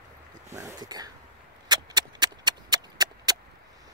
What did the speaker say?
Itt mehetik.